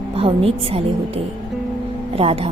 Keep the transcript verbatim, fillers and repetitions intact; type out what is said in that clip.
भावनिक झाले होते. राधा.